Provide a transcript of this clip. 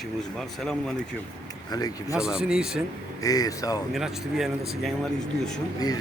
Var. Selamun aleyküm. Aleyküm selam. Nasılsın, iyisin? İyi, sağ ol. Miraç TV yayınındasın, yayınları izliyorsun.